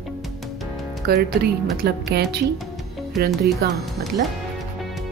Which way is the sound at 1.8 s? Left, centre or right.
Centre.